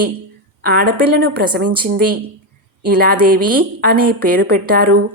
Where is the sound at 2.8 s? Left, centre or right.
Right.